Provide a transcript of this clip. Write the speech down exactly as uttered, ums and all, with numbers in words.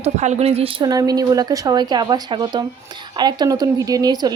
তো ফাল্গুনি জি সোনার মিনি ব্লগে সবাইকে আবার স্বাগতম। আর একটা নতুন ভিডিও নিয়ে চলে।